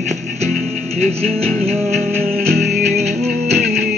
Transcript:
Peace and harmony.